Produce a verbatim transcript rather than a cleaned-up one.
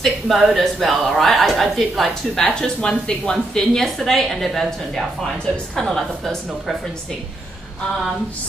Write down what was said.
Thick mode as well, all right? I, I did like two batches, one thick, one thin yesterday, and they both turned out fine. So it's kind of like a personal preference thing. Um,